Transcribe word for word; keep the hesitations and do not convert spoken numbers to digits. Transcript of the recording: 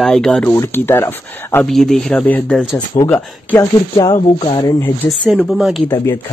जाएगा रोड की तरफ। अब ये देखना बेहद दिलचस्प होगा कि आखिर क्या वो कारण है जिससे अनुपमा की तबीयत।